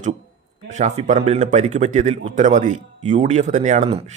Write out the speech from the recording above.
ഷാഫി പറമ്പിലിന് പരിക്ക് പറ്റിയതിൽ ഉത്തരവാദി UDF തന്നെയാണെന്നും.